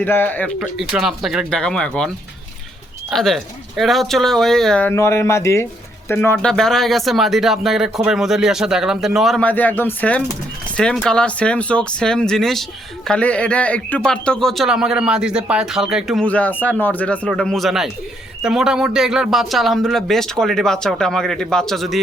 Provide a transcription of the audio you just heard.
এটা একটু আপনাকে দেখাবো এখন। আরে এটা হচ্ছে ওই নরের মাদি। তো নরটা বের হয়ে গেছে, মাদিটা আপনাকে খোপের মধ্যে নিয়ে আসা দেখলাম। তো নর মাদি একদম same same colour, same চোখ, সেম জিনিস, খালি এটা একটু পার্থক্য হচ্ছিল আমাদের মাদির যে পায়ে হালকা একটু মোজা আছে, আর নর যেটা ছিল ওটা মোজা নাই। তো মোটামুটি এগুলার বাচ্চা আলহামদুলিল্লাহ বেস্ট কোয়ালিটি বাচ্চা ওটা আমাদের। এটি বাচ্চা যদি।